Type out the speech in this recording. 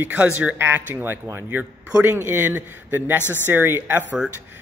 Because you're acting like one. You're putting in the necessary effort.